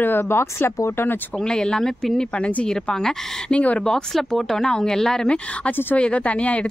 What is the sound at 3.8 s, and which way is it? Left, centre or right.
Speech, centre.